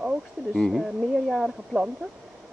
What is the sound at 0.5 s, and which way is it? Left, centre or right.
Speech, centre.